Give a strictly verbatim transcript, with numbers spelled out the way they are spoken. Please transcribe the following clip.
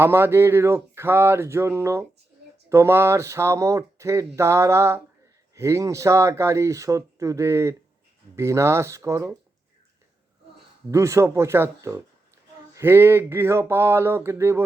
আমাদের রক্ষার জন্য তোমার সামর্থ্যের দ্বারা হিংসাকারী শত্রুদের বিনাশ করো। দুশো পঁচাত্তর। হে গৃহপালক দেব।